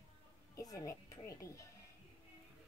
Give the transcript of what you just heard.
Isn't it pretty?